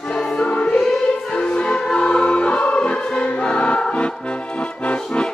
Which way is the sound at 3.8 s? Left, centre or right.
Left.